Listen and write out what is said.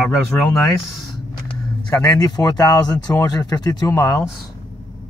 Revs real nice. It's got 94,252 miles.